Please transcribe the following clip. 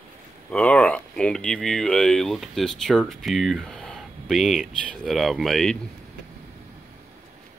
All right, I want to give you a look at this church pew bench that I've made.